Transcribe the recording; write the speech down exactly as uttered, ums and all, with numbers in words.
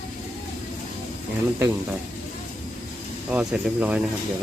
ให้มันตึงไป ก็เสร็จเรียบร้อยนะครับเดี๋ยว